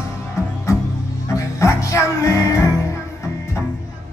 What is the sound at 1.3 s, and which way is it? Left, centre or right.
Music, left.